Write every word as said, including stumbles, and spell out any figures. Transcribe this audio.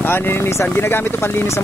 Ah, nilinisan. Ginagamit ito panlinis sa